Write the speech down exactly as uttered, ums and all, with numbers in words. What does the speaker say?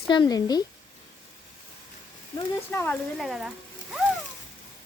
చూసినాంలేండి. నువ్వు చూసినావు, వాళ్ళు చూడలే కదా.